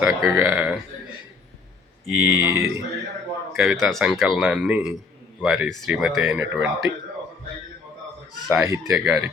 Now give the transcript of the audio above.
చక్కగా ఈ కవితా సంకలనాన్ని వారి శ్రీమతి అయినటువంటి సాహిత్య గారికి.